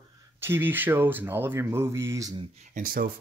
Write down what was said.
TV shows and all of your movies and so forth.